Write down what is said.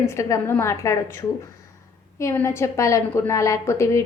ఇన్స్టాగ్రామ్లో మాట్లాడొచ్చు. ఏమన్నా చెప్పాలనుకున్నా లేకపోతే.